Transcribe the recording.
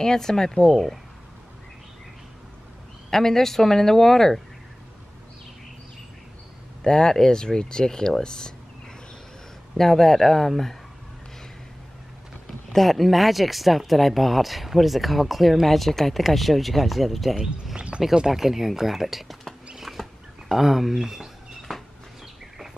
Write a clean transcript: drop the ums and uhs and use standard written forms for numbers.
Ants in my pool. I mean, they're swimming in the water. That is ridiculous. Now that magic stuff that I bought, what is it called? Clear Magic. I think I showed you guys the other day. Let me go back in here and grab it.